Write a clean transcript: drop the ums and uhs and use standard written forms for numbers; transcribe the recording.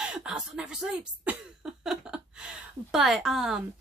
Hustle never sleeps. But